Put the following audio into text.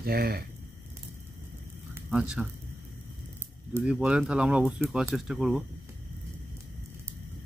হ্যাঁ। আচ্ছা, যদি বলেন তাহলে আমরা অবশ্যই করার চেষ্টা করব।